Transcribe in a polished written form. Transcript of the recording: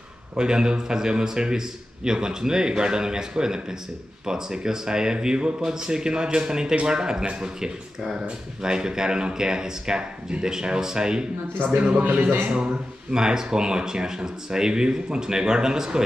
Olhando eu fazer o meu serviço. E eu continuei guardando minhas coisas, né? Pensei, pode ser que eu saia vivo ou pode ser que não adianta nem ter guardado, né? Porque Caraca. Vai que o cara não quer arriscar de deixar eu sair. Uma Sabendo a localização, né? Mas como eu tinha a chance de sair vivo, continuei guardando as coisas.